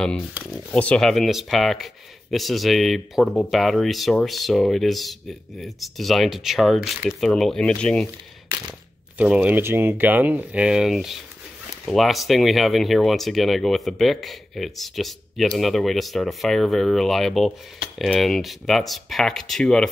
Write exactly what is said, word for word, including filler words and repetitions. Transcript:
Um, also have in this pack, this is a portable battery source, so it is it's designed to charge the thermal imaging uh, thermal imaging gun. And the last thing we have in here, once again, I go with the Bic. It's just yet another way to start a fire, very reliable. And that's pack two out of